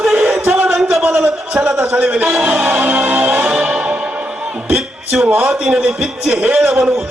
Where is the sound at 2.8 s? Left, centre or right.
Right.